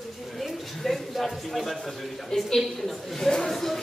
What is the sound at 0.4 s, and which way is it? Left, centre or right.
A woman's voice, centre.